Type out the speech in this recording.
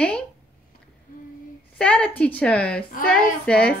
Sarah teacher. Sarah.